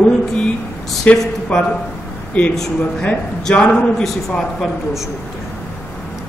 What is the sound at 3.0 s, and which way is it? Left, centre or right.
A man's voice, centre.